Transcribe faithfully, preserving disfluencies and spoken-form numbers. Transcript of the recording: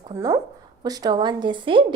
కుందాం. ఇప్పుడు stove on చేసి.